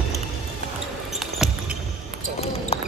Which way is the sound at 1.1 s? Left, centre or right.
Centre.